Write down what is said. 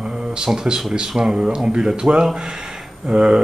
centré sur les soins ambulatoires.